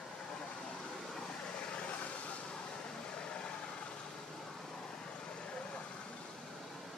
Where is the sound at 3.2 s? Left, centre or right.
Left.